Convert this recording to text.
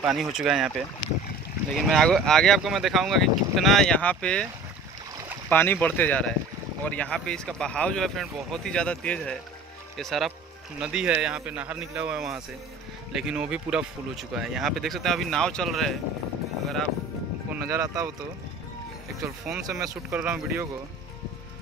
पानी हो चुका है यहाँ पे। लेकिन मैं आगे आपको मैं दिखाऊंगा कि कितना यहाँ पे पानी बढ़ते जा रहा है। और यहाँ पे इसका बहाव जो है फ्रेंड बहुत ही ज़्यादा तेज़ है। ये सारा नदी है, यहाँ पे नहर निकला हुआ है वहाँ से, लेकिन वो भी पूरा फुल हो चुका है। यहाँ पे देख सकते हैं अभी नाव चल रहा है, अगर आपको नज़र आता हो तो। एक्चुअल फ़ोन से मैं शूट कर रहा हूँ वीडियो को।